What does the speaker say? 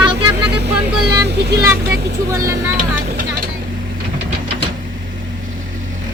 কালকে আপনাকে ফোন করলাম, কি কি লাগবে কিছু বললেন না। আজ।